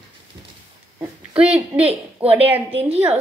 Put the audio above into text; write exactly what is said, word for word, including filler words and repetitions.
Quy định của đèn tín hiệu.